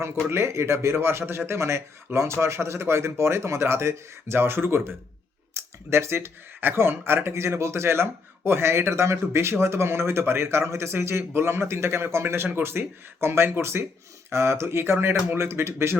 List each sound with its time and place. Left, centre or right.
0.3 s speech: right
12.5 s speech: right